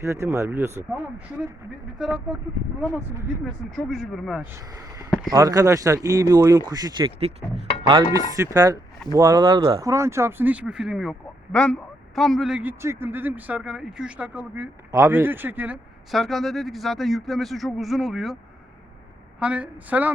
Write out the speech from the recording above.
Platin var biliyorsun. Tamam, şunu bir taraftan tut, fırlamasın, gitmesin, çok üzülürüm ha. Arkadaşlar iyi bir oyun kuşu çektik. Harbi süper bu aralarda. Kur'an çarpsın hiçbir film yok. Ben tam böyle gidecektim, dedim ki Serkan'a 2-3 dakikalık bir Abi video çekelim. Serkan da dedi ki zaten yüklemesi çok uzun oluyor. Hani selam.